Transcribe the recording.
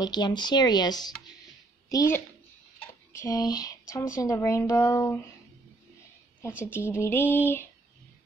Wiki, I'm serious. These, okay, Thomas and the Rainbow. That's a DVD.